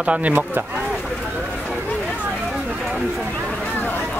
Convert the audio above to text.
한 입 먹자.